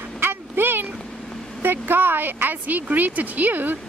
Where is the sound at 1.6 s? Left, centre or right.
Right.